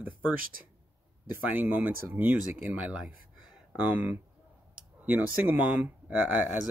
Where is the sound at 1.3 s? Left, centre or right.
Right.